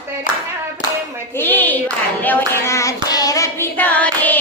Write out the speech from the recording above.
પ્રેમથી. વાલો એના ઝેર પીધો રે.